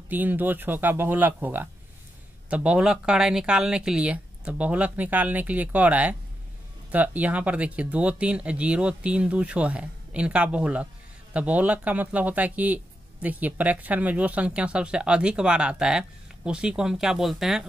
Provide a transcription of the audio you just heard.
3 2 6 का बहुलक होगा। तो बहुलक कह रहा है निकालने के लिए, तो बहुलक निकालने के लिए कह रहा है, तो यहाँ पर देखिए 2 3 0 3 2 6 है इनका बहुलक। तो बहुलक का मतलब होता है कि देखिए परीक्षण में जो संख्या सबसे अधिक बार आता है उसी को हम क्या बोलते हैं?